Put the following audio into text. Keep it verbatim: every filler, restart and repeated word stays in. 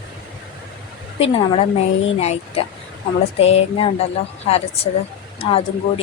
പിന്നെ നമ്മുടെ main item, നമ്മൾ തേങ്ങ ഉണ്ടല്ലോ അരച്ചത്, അതും കൂടി.